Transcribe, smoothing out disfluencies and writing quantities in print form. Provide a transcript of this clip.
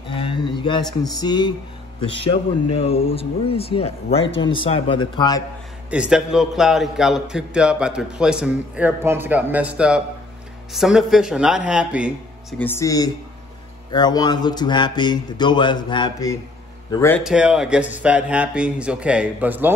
And you guys can see the Shovelnose, where is he at? Right there on the side by the pipe. It's definitely a little cloudy. Got a little picked up. I have to replace some air pumps that got messed up. Some of the fish are not happy. So you can see arowanas look too happy. The doba isn't happy. The red tail, I guess, is fat and happy. He's okay. But as long